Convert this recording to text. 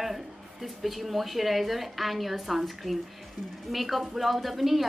त्यसपछि moisturizer and your sunscreen. Makeup लाउँदा पनि।